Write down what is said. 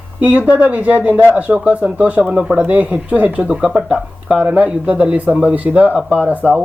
ಈ ಯುದ್ಧದ ವಿಜಯದಿಂದ ಅಶೋಕ ಸಂತೋಷವನ್ನು ಪಡದೆ ಹೆಚ್ಚು ಹೆಚ್ಚು ದುಃಖಪಟ್ಟ. ಕಾರಣ, ಯುದ್ಧದಲ್ಲಿ ಸಂಭವಿಸಿದ ಅಪಾರ ಸಾವು.